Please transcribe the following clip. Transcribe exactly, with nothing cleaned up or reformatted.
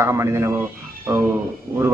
மனிதனை உருவா.